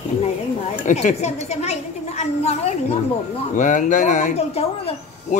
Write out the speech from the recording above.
Này anh mời xem tôi xem hay, nói chung nó ăn ngon, nó ngon bột ngon. Vâng, đây này. Châu chấu nữa cơ.